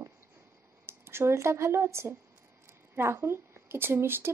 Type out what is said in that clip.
শরীরটা ভালো আছে? রাহুল কিছু মিষ্টি।